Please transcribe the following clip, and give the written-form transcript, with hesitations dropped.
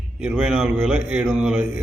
24,700.